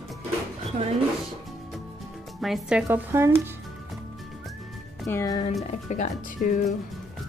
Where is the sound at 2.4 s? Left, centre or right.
Centre.